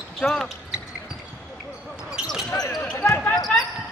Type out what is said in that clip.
자.